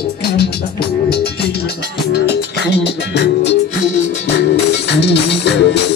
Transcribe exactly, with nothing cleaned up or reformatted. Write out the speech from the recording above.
Kill, kill, kill, kill.